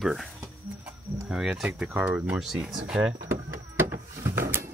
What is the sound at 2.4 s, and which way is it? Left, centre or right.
Speech, centre.